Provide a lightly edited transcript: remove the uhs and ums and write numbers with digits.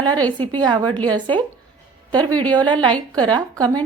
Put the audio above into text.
Recipe आवडली असेल तर व्हिडिओला लाईक करा, कमेंट.